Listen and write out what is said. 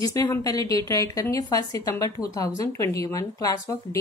जिसमें हम पहले डेट राइट करेंगे 1 सितंबर 2021, class work.